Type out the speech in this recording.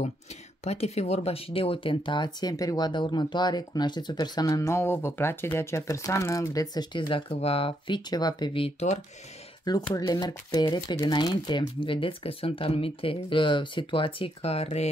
Poate fi vorba și de o tentație în perioada următoare, cunoașteți o persoană nouă, vă place de acea persoană, vreți să știți dacă va fi ceva pe viitor. Lucrurile merg pe repede înainte, vedeți că sunt anumite situații care